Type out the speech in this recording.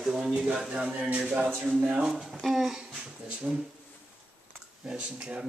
The one you got down there in your bathroom now? This one? Medicine cabinet.